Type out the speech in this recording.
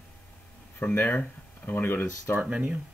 From there, I want to go to the Start menu.